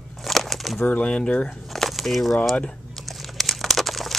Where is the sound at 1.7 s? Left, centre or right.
Centre.